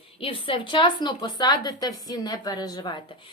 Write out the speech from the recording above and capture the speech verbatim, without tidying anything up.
І все вчасно посадите, всі не переживайте.